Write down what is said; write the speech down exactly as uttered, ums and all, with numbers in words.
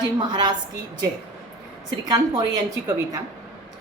महाराज की जय. श्रीकांत मोरे यांची कविता.